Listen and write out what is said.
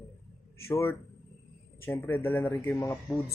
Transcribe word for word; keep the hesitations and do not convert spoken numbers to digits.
Short. Siyempre, dala na rin kayo mga foods.